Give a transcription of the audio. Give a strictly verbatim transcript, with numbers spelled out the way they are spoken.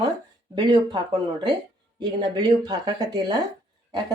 ಬಿಳಿ ಉಪ್ಪು ಹಾಕೊಂಡು ನೋಡ್ರಿ. ಈಗ ನಾ ಬಿಳಿ ಉಪ್ಪು ಹಾಕಾಕತ್ತಿಲ್ಲ. ಯಾಕಂದ್ರೆ.